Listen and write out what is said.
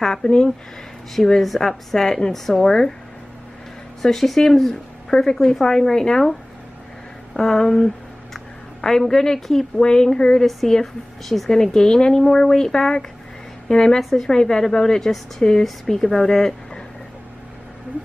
Happening. She was upset and sore. So she seems perfectly fine right now. I'm going to keep weighing her to see if she's going to gain any more weight back. And I messaged my vet about it just to speak about it.